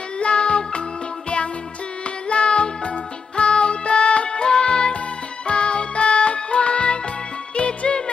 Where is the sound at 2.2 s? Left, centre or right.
Left.